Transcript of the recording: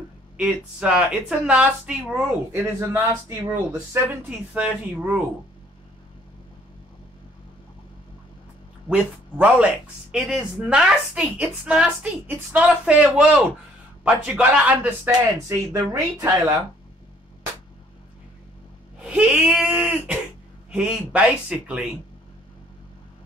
It's a nasty rule. It is a nasty rule. The 70-30 rule with Rolex. It is nasty. It's nasty. It's not a fair world. But you got to understand, see, the retailer, he basically